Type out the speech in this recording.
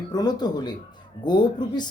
প্রণত হলে গোপরূপী।